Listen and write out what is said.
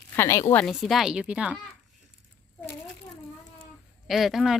คันไอ้อ้วนนี่สิได้อยู่พี่น้อง เออตั้งน้อย